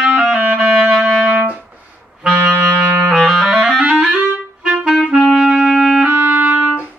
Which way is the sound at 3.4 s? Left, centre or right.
Centre.